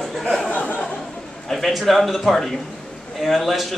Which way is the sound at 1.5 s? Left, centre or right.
Centre.